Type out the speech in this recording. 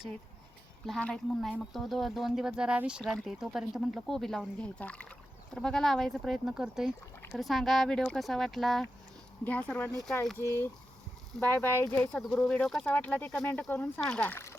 आहेत, लहान आहेत म्हणून नाही. मग तो 2 दिवस जरा विश्रांती, तोपर्यंत म्हटलं कोबी लावून घ्यायचा. तर बघा, लावायचा प्रयत्न करतोय. तर सांगा व्हिडिओ कसा वाटला. घ्या सर्वांनी काळजी. बाय बाय, जय सद्गुरू. व्हिडिओ कसा वाटला ते कमेंट करून सांगा.